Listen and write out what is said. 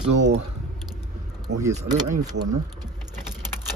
So. Oh, hier ist alles eingefroren, ne?